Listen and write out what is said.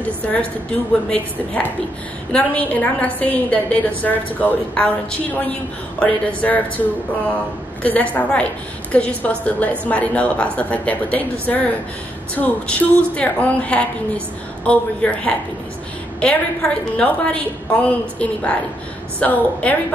Deserves to do what makes them happy. You know what I mean? And I'm not saying that they deserve to go out and cheat on you, or they deserve to, because that's not right. Because you're supposed to let somebody know about stuff like that. But they deserve to choose their own happiness over your happiness. Every person, nobody owns anybody. So everybody